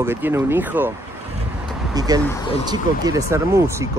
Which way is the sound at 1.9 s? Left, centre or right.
Centre.